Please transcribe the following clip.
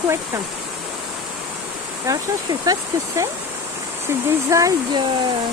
Couette. Alors ça, je sais pas ce que c'est. C'est des algues.